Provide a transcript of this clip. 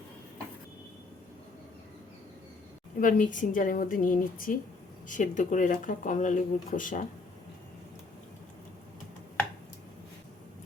এবার মিক্সিং জারের মধ্যে নিয়ে নিচ্ছি সেদ্ধ করে রাখা কমলা লেবুর খোসা।